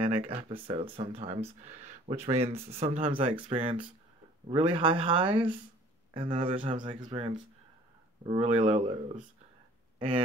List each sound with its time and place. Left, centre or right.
0.0 s speech: right